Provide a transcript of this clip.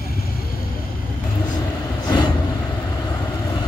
(no speech)